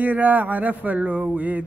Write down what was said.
Jiraa carafa loo.